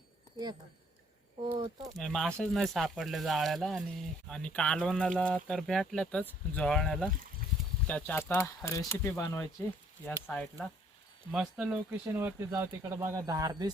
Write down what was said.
एक हो तो. नाही, मासेच नाही सापडले जाळ्याला आणि आणि कालवणाला तर भेटल्यातच, झोळण्याला. त्याच्या आता रेसिपी बनवायची. या साईडला मस्त लोकेशनवरती जाऊ. तिकडे बघा धार.